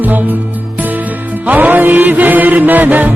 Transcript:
Ay ver mənə.